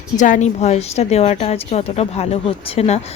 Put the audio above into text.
জানি ভয়েসটা দেওয়াটা আজকে অতটা ভালো হচ্ছে না।